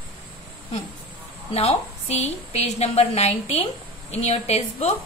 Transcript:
Now see page number 19 in your textbook.